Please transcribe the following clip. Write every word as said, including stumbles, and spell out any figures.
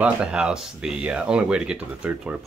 Bought the house, the uh, only way to get to the third floor.